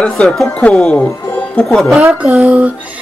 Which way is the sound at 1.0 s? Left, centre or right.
Left.